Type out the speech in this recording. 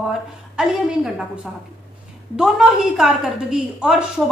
और अली अमीन गंडापुर साहब की, दोनों ही कारकर्दगी और शोबा।